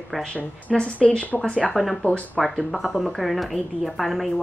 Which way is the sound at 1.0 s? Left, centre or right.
Left.